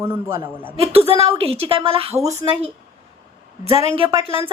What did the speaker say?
म्हणून बोलावं लागलं. तुझं नाव घ्यायची काय मला हौस नाही. जरांगे पाटलांचा.